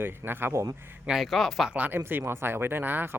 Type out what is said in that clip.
นะครับผมไงก็ฝากร้าน MC มอไซค์เอาไว้ด้วยนะขอบ